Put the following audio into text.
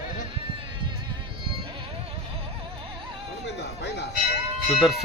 Sudarshan.